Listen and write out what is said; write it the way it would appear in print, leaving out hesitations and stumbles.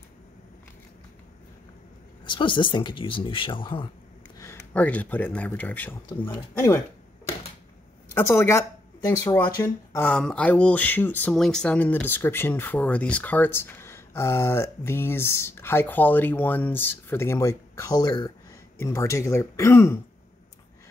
I suppose this thing could use a new shell, huh? Or I could just put it in the EverDrive shell. Doesn't matter. Anyway, that's all I got. Thanks for watching. I will shoot some links down in the description for these carts. These high quality ones for the Game Boy Color in particular.